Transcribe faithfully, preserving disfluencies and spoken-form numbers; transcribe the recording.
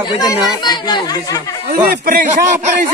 English na. Pareng sa, pareng.